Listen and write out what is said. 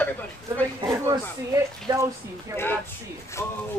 Everybody. Everyone see it? No, see, you cannot see it. Oh.